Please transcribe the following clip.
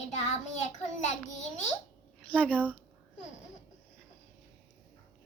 এটা আমি এখন লাগিয়ে নিই। লাগাও।